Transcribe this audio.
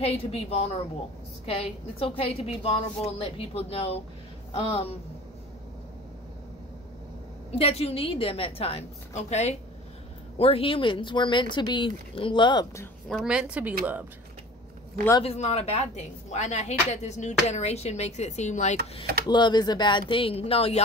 Okay to be vulnerable, okay? It's okay to be vulnerable and let people know that you need them at times, okay? We're humans. We're meant to be loved. We're meant to be loved. Love is not a bad thing. And I hate that this new generation makes it seem like love is a bad thing. No, y'all.